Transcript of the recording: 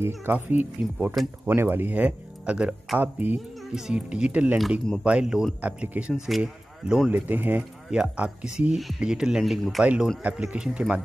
काफ़ी इम्पोर्टेंट होने वाली है। अगर आप भी किसी digital lending mobile loan application से लोन लेते हैं या आप किसी digital lending mobile loan application के माध्यम।